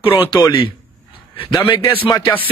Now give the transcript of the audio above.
Krontoli. Dan meki den sma tyari.